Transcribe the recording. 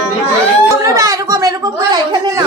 এরকম এরকম করে এখানে।